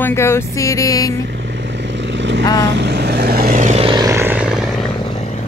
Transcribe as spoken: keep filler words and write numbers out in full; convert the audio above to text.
And go seating. Um,